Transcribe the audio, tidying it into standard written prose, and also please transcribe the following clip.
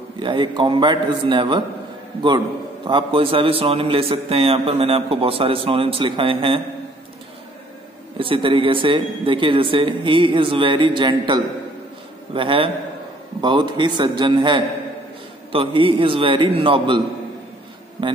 या a combat is never good. तो आप कोई सा भी सिनोनिम ले सकते हैं। यहाँ पर मैंने आपको बहुत सारे सिनोनिम्स लिखाए हैं। इसी तरीके से देखिए, जैसे he is very gentle, वह बहुत ही सज्जन है, तो he is very noble.